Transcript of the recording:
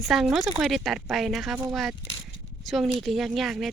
สั่งเนาะจั่งค่อยได้ตัดไปนะคะ เพราะว่าช่วงนี้ก็ยากๆ แหน่